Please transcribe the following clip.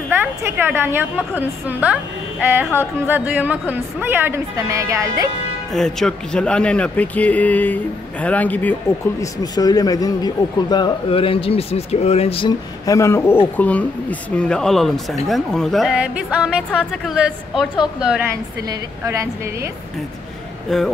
Bizden tekrardan yapma konusunda, halkımıza duyurma konusunda yardım istemeye geldik. Evet, çok güzel. Annena, peki herhangi bir okul ismi söylemedin. Bir okulda öğrenci misiniz ki öğrencisin? Hemen o okulun ismini de alalım senden. Onu da. Biz Ahmet Tahtakılıç Ortaokulu öğrencileriyiz. Evet.